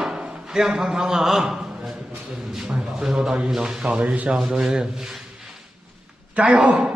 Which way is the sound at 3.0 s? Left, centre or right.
Centre.